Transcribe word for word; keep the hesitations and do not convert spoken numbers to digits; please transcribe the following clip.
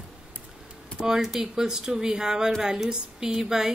Alt equals to, we have our values P by.